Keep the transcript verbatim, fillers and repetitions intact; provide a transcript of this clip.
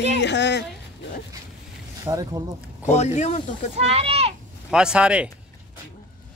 है। सारे खोल दो। खोल दिया मैं तो। सारे। हाँ सारे।